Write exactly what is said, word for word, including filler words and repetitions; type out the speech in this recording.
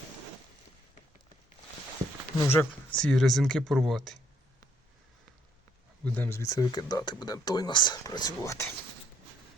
Ну, вже ці резинки порвати. Будемо звідси викидати, будемо той нас працювати.